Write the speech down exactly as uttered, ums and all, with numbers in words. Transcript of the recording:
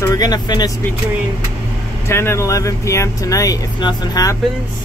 So we're gonna finish between ten and eleven P M tonight if nothing happens.